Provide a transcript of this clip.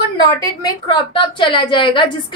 Noted में crop top चला जाएगा जिसके।